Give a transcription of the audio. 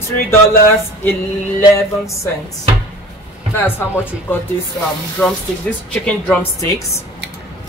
$3.11. That's how much we got this drumstick, this chicken drumsticks.